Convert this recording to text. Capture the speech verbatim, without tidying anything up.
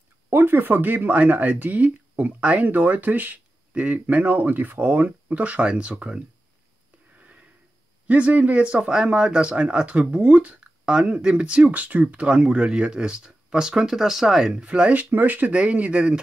Und wir vergeben eine I D, um eindeutig die Männer und die Frauen unterscheiden zu können. Hier sehen wir jetzt auf einmal, dass ein Attribut an dem Beziehungstyp dran modelliert ist. Was könnte das sein? Vielleicht möchte derjenige, der den